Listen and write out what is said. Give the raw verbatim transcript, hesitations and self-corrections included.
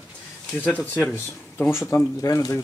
Через этот сервис. Потому что там реально дают.